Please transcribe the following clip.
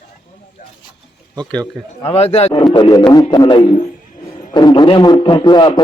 Okay okay. आवाज द्या. नाही, कारण जुन्या मूर्तीतलं आपण.